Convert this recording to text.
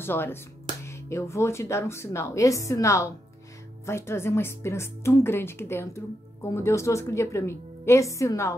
Horas. Eu vou te dar um sinal. Esse sinal vai trazer uma esperança tão grande aqui dentro, como Deus trouxe aquele dia para mim. Esse sinal.